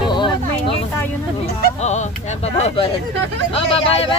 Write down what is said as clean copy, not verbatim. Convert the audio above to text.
Oo. Nag-main gate tayo na, di ba? Oo, yan, bye-bye. Oh, bye-bye.